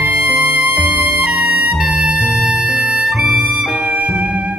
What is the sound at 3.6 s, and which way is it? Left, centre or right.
Music, right.